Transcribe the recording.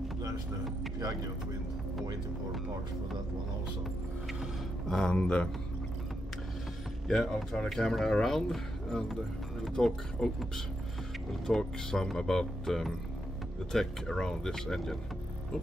There's the Piaggio twin. I'm waiting for parts for that one also. And yeah, I'll turn the camera around and we'll talk. Oh, oops. We'll talk some about the tech around this engine.